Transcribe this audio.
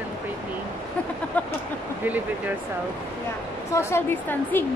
And pretty. Believe it yourself. Yeah. Social distancing.